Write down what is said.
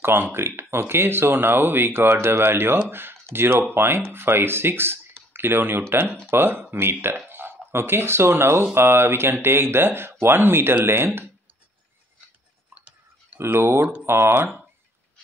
concrete. Okay, so now we got the value of 0.56 kilonewton per meter. Okay, so now we can take the 1 meter length load on